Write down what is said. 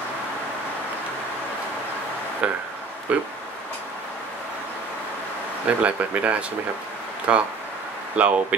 ปึ๊บ ไม่เป็นไรเปิดไม่ได้ใช่ไหมครับ ก็ เราไป